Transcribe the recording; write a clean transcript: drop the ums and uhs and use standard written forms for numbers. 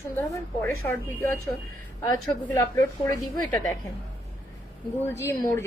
সুন্দর হবে। পরে শর্ট ভিডিও ছবিগুলো আপলোড করে দিব। এটা দেখেন গুলজি মোর।